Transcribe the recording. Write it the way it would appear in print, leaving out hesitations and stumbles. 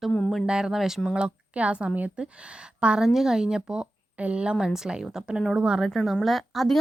മുമ്പ് ഉണ്ടായിരുന്ന വിഷമങ്ങളൊക്കെ ആ സമയത്ത് പറഞ്ഞു കഴിഞ്ഞപ്പോൾ എല്ലാം മനസ്സിലായി. മുത്തപ്പൻ എന്നോട് പറഞ്ഞിട്ടുണ്ട്, നമ്മൾ അധികം.